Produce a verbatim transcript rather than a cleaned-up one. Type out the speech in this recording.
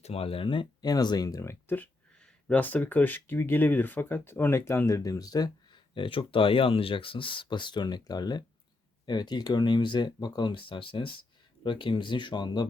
İhtimallerini en aza indirmektir. Biraz tabii karışık gibi gelebilir fakat örneklendirdiğimizde çok daha iyi anlayacaksınız basit örneklerle. Evet, ilk örneğimize bakalım isterseniz. Rakibimizin şu anda